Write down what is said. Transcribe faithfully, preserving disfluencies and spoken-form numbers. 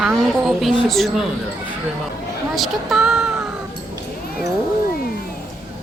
망고 빙수. 십일만 원이라고 십일만 원. 맛있겠다. 오.